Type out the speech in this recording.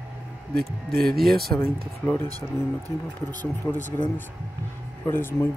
De 10 a 20 flores al mismo tiempo, pero son flores grandes, flores muy